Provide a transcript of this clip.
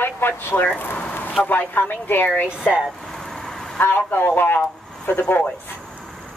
Mutchler of Lycoming Dairy said, "I'll go along for the boys."